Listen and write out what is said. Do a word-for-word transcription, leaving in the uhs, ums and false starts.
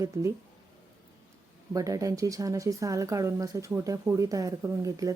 घेतली. बटाट्यांची छान अशी साल काढून मस्त छोट्या फोडी तयार करून घेतल्या.